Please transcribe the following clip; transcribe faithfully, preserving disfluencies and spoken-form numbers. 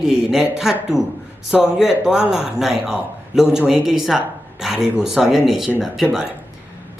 တွေနဲ့ထပ်တူဆောင်ရွက်သွားလာနိုင်အောင်လုံခြုံရေးကိစ္စဒါတွေကိုဆောင်ရွက်နေခြင်းသာဖြစ်ပါတယ်။